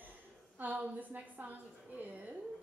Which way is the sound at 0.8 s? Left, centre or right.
Right.